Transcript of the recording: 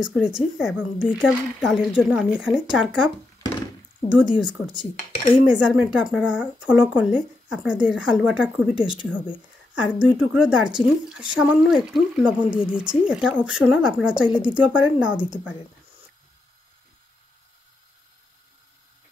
করেছি এবং 2 কাপ ডালের জন্য আমি এখানে 4 কাপ দুধ ইউজ করছি। এই মেজারমেন্টটা আপনারা ফলো করলে আপনাদের হালুয়াটা খুবই টেস্টি হবে। আর 2 টুকরো দারচিনি আর সামান্য একটু লবণ দিয়ে দিয়েছি। এটা অপশনাল, আপনারা চাইলে দিতেও পারেন, নাও দিতে পারেন।